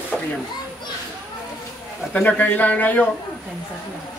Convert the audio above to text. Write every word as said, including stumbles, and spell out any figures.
Atana kailangan ayo.